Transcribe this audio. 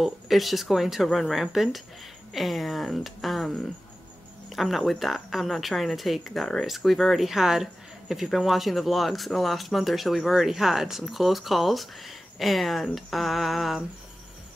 It's just going to run rampant, and I'm not with that. I'm not trying to take that risk. We've already had, if you've been watching the vlogs in the last month or so, we've already had some close calls, and